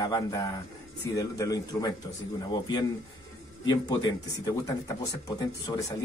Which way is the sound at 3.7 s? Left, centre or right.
Centre.